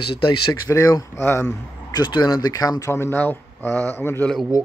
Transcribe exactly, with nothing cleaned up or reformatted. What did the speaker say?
This is day six video. Um, just doing the cam timing now. Uh, I'm gonna do a little walk.